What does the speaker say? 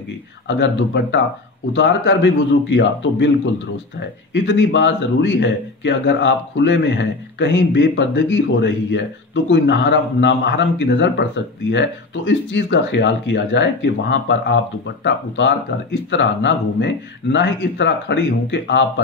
अगर दुपट्टा उतार कर भी वुज़ू किया तो बिल्कुल दुरुस्त है। इतनी बात ज़रूरी है कि अगर आप खुले में हैं, कहीं बेपर्दगी हो रही है तो कोई नामहरम की नज़र पड़ सकती है, तो इस चीज़ का ख्याल किया जाए कि वहाँ पर आप दुपट्टा उतार कर इस तरह ना घूमें, ना ही इस तरह खड़ी हों कि आप पर।